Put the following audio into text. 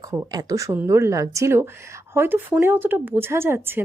এত সুন্দর লাগছিল, হয়তো ফোনে অতটা বোঝা যাচ্ছে।